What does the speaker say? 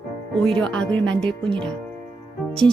오히려 악을 만들 뿐이라.